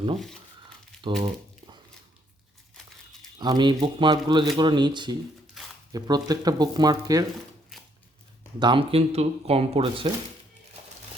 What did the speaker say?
তো আমি বুকমার্কগুলো যেগুলো নিয়েছি, প্রত্যেকটা বুকমার্কের দাম কিন্তু কম পড়েছে।